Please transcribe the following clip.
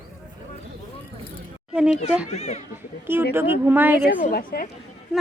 এখানে একটা cute doggy ঘুমায় গেছে। না।